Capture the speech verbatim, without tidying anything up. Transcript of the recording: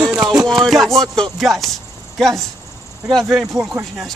And I wonder Guys, what the... Guys, guys, I got a very important question to ask.